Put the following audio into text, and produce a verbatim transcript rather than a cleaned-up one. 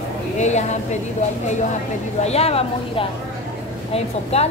Ellas han pedido, ellos han pedido allá, vamos a ir a, a enfocar.